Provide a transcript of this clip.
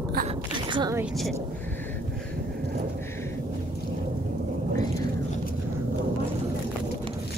I can't reach it.